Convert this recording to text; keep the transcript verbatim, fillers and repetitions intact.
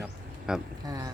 ครับ ถ้า